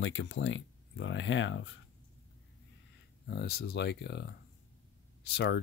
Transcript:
Complaint that I have. Now this is like a Sgt.